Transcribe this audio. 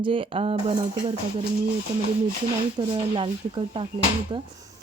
म्हणजे बनवतो बरं का. तर मी याच्यामध्ये मिरची नाही तर लाल तिखट टाकलेलं होतं.